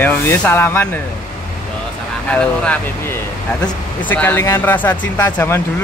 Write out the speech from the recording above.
Ya piye salaman ya? Yo salaman ora piye. Nah, terus isih kelingan rasa cinta zaman dulu.